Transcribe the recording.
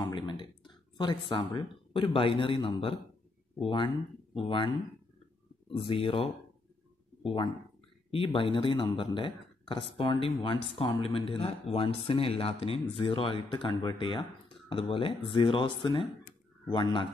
Complement. For example, ഒരു binary number 1101, ഈ binary നമ്പറിന്റെ corresponding once complement വൺസിനെ എല്ലാത്തിനെയും 0 ആയിട്ട് കൺവേർട്ട് ചെയ്യുക, അതുപോലെ സീറോസിനെ 1 ആക്കുക.